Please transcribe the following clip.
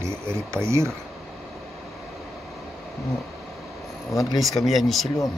Repair. Ну, в английском я не силен.